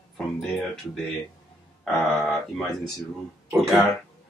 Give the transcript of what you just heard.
From there to the emergency room, ER.